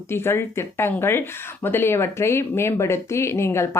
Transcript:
உத்திகள், திட்டங்கள் முதலியவற்றை மேம்படுத்தி நீங்கள்.